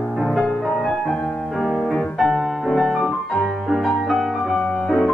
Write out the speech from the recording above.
(no speech)